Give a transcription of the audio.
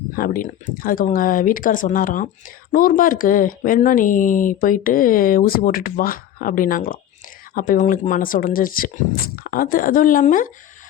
அப்படின்னு. அதுக்கு அவங்க வீட்டுக்காரர் சொன்னாராம், 100 ரூபா இருக்குது, வேணும்னா நீ போயிட்டு ஊசி போட்டுட்டு வா அப்படின்னாங்களாம். அப்போ இவங்களுக்கு மனசு உடஞ்சிருச்சு. அதுவும் இல்லாமல்.